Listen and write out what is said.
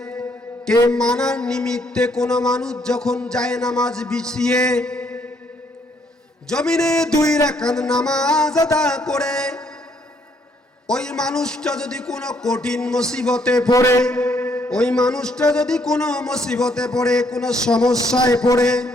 কে মানার নিমিত্তে কোনো মানুষ যখন যায় নামাজ বিছিয়ে জমিনে দুই রাকাত নামাজ আদা করে, ওই মানুষটা যদি কোনো কঠিন মুসিবতে পড়ে, ওই মানুষটা যদি কোনো মুসিবতে পড়ে, কোনো সমস্যায় পড়ে।